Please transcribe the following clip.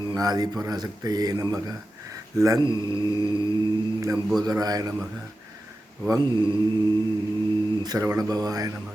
ஆதிபராசக்தையே நமக. லங் லம்போதராய நமக. வங் சரவணபவாய நமக.